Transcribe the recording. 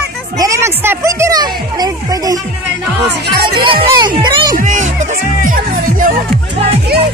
Diri mag-start. Pwede ra. Pwede. Oh, sige na, dire, dire, dire.